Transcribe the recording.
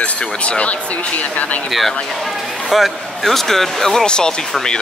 Is to it, so. If you like sushi, that kind of thing, you probably like it. But it was good. A little salty for me,